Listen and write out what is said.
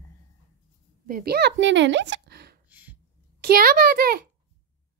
Baby आपने रहना, क्या बात है?